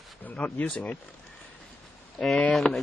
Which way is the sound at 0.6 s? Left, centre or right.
Left.